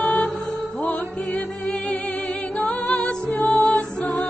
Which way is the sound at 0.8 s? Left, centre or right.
Centre.